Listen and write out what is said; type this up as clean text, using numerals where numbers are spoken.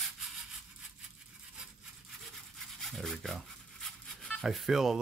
There we go. I feel a